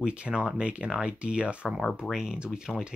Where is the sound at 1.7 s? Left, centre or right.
Centre.